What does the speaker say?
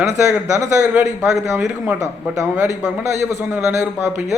தனசேகர் வேடிக்கை பார்க்கறதுக்கு அவன் இருக்க மாட்டான். பட் அவன் வேடிக்கை பார்க்க மாட்டான். ஐயப்ப சொந்தங்கள் அனைவரும் பார்ப்பீங்க.